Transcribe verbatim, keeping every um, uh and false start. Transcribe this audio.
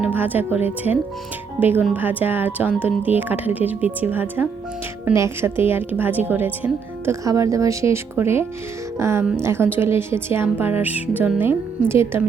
ভাজা করেছেন, বেগুন ভাজা আর চন্দন দিয়ে কাঁঠালের বিচি ভাজা, মানে একসাথেই আর কি ভাজি করেছেন। তো খাবার দাবার শেষ করে এখন চলে এসেছি আম পাড়ার জন্যে। যেহেতু আমি।